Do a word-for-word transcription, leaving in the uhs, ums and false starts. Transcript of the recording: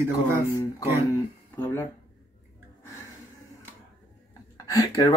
Con, con... ¿Puedo hablar? Que